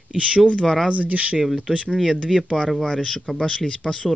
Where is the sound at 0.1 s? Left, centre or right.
Right.